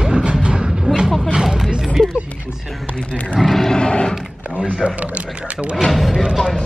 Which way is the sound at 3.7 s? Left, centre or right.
Left.